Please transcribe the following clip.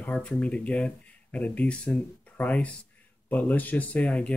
Hard for me to get at a decent price. But let's just say I get